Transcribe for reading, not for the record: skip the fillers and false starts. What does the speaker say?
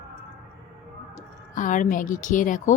আর Maggi খেয়ে দেখো।